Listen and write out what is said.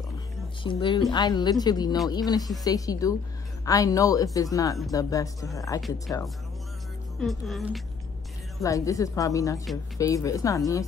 She literally, I literally know. Even if she say she do, I know if it's not the best to her. I could tell. Mm-mm. Like, this is probably not your favorite. It's not nasty.